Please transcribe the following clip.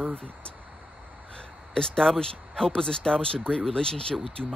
Help us establish a great relationship with you,